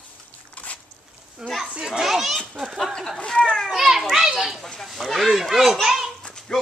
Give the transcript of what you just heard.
Ready? Ready? Go.